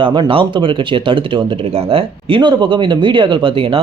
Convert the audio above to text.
நாம் தமிழர் கட்சியை தடுத்துட்டு வந்துட்டு இருக்காங்க. இன்னொரு பக்கம் இந்த மீடியாக்கள் பார்த்தீங்கன்னா